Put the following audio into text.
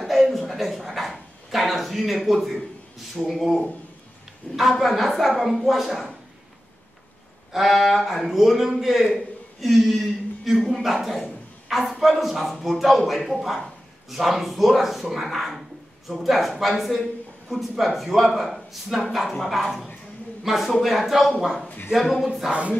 Zvakadai, zvakadai, zvakadai, kana zviine kodzero zvichiongororwa. Apa nhasi apa mukuwasha, handione kunge iyi iri kumubata iyi, asi pano zvazvimbotaurwa ipo papa zvamuzora zvishomanani zvokuti hazvikwanise kuti pabviwa apa zvisina kubatwa batwa. Mashoko yataurwa yanoudzamu.